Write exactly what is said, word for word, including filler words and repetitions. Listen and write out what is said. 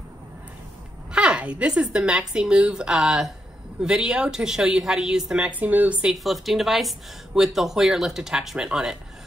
Hi, this is the MaxiMove uh, video to show you how to use the MaxiMove safe lifting device with the Hoyer lift attachment on it.